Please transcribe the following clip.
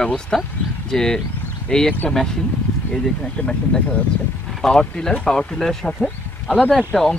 ব্যবস্থা, যে এই একটা মেশিন, এই যে এখানে একটা মেশিন দেখা যাচ্ছে, পাওয়ার টিলার, পাওয়ার টিলারের সাথে আলাদা একটা অংশ।